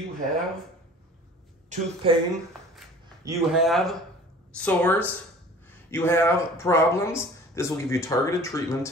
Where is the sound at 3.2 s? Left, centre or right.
Centre.